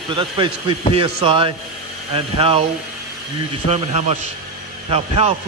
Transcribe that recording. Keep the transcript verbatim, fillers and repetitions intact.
But that's basically P S I and how you determine how much, how powerful.